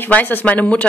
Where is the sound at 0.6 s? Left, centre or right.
Left.